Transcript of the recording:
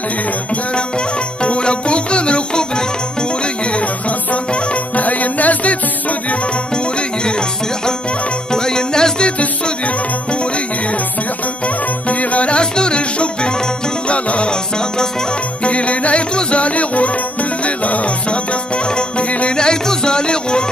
ولا كوكب ركوبني وريي خاصة هاي الناس دي تسودي وريي السحر وهي الناس دي تسودي وريي السحر غراس نور الجبين لا لا صادس إلي نايتو زالي غور اللي لا صادس إلي نايتو زالي غور.